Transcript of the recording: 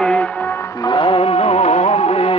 नैनों में।